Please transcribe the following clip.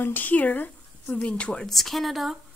And here, moving towards Canada,